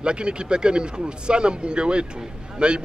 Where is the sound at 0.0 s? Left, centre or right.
Right.